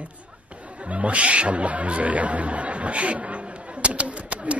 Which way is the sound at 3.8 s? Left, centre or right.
Right.